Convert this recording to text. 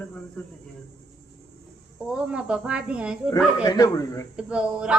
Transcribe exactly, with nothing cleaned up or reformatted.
வந்து சொல்லுங்க. ஓமாப்பா, பாத்தீங்கன்னா சொல்லி என்ன புரியுது? இப்போ ஒரு.